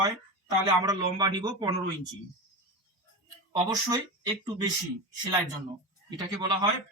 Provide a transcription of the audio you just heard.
তাহলে আমরা লম্বা নিব 15 ইঞ্চি, অবশ্যই একটু বেশি সেলাইয়ের জন্য। এটাকে বলা হয়।